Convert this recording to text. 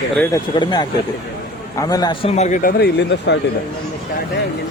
Rate ಹೆಚ್ಚು ಕಡಿಮೆ ಆಗ್ತೈತಿ. ಆಮೇಲೆ ನ್ಯಾಷನಲ್ ಮಾರ್ಕೆಟ್ ಅಂದ್ರೆ ಇಲ್ಲಿಂದ ಸ್ಟಾರ್ಟ್ ಇದೆ. ಸ್ಟಾರ್ಟ್ ಇಲ್ಲಿಂದ.